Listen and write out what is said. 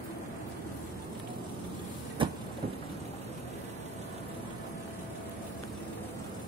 (no speech)